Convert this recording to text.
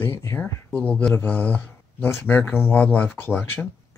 Here, a little bit of a North American wildlife collection.